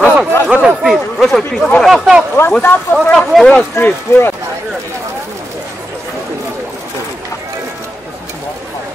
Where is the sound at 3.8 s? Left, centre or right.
Left.